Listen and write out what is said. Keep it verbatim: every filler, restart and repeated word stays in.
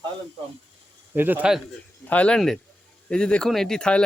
এটা থাই থাইল্যান্ডের। এই যে দেখুন, এটি থাইল্যান্ড।